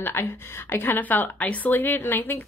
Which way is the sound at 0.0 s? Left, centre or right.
Left.